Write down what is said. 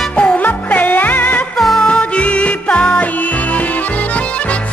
On m'appelle l'enfant du pays.